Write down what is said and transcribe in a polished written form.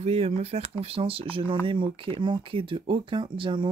Vous pouvez me faire confiance, je n'en ai manqué de aucun diamant.